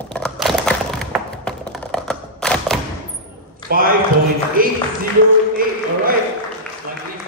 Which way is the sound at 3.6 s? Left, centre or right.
Right.